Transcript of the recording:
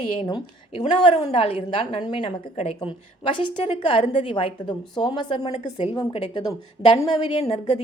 ஏனும் உணவருந்தால் இருந்தால் நன்மை நமக்கு கிடைக்கும். வசிஷ்டருக்கு அருந்ததி வாய்த்ததும், சோமசர்மனுக்கு செல்வம் கிடைத்ததும், தன்மவீரியன் நற்கதி.